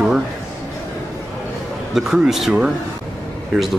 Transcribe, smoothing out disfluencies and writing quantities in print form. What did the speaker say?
Tour, the cruise tour. Here's the